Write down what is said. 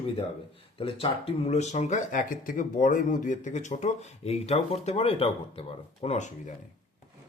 সুবিধা হবে। তাহলে চারটি মূলের সংখ্যা একের থেকে বড় এবং দুইয়ের থেকে ছোট, এইটাও করতে পারো, এটাও করতে পারো, কোনো অসুবিধা নেই।